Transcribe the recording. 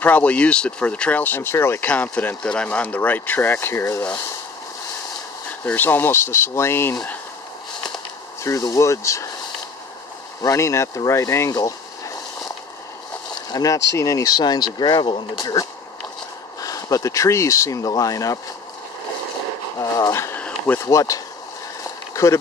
Probably used it for the trail. I'm fairly confident that I'm on the right track here. There's almost this lane through the woods running at the right angle. I'm not seeing any signs of gravel in the dirt, but the trees seem to line up with what could have